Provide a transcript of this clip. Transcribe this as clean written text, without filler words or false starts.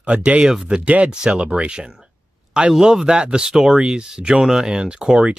A Day of the Dead celebration. I love that the stories Jonah and Corey